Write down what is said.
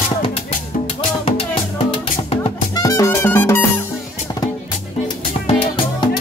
Como un perro.